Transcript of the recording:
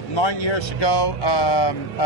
9 years ago,